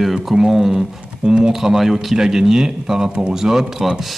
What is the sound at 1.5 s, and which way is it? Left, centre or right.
Speech, centre.